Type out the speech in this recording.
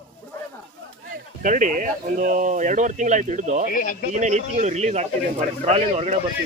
ಕರಡಿ ಒಂದು 2.5 ತಿಂಗಳಾಯ್ತು ಹಿಡಿದು. ಇನ್ನೇನು ಈ ತಿಂಗಳು ರಿಲೀಸ್ ಆಗ್ತಿದೆ ಅಂತ ಟ್ರಾಲಿಂದ ಹೊರಗಡೆ ಬರ್ತಿದೆ.